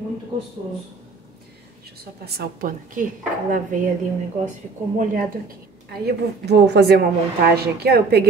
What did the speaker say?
Muito gostoso. Deixa eu só passar o pano aqui, eu lavei ali um negócio, ficou molhado aqui. Aí eu vou fazer uma montagem aqui, ó. Eu peguei